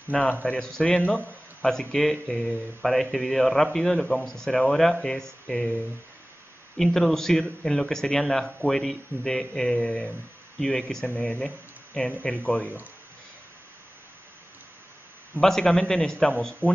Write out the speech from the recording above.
Nada estaría sucediendo. Así que para este video rápido lo que vamos a hacer ahora es introducir en lo que serían las query de UXML en el código. Básicamente necesitamos un